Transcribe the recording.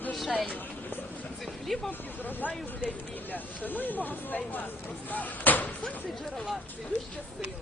Душею. Цим хлібом із врожаю Гуляйпілля шануємо гостей неспроста. Сонце й джерела, цілюща сила.